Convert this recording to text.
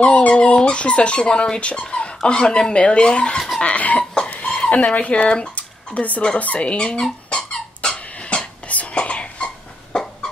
Ooh, she said she want to reach 100 million. And then right here, this is a little saying. This one right here.